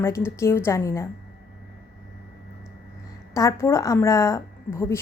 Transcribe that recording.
আমরা কিন্তু কেউ জানি না। তারপর আমরা ভবিষ্যৎ।